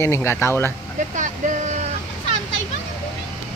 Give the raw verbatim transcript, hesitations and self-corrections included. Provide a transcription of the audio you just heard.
Ini nggak tahu lah. Dekat de Santai banget.